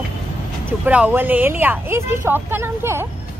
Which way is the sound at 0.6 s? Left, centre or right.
Centre.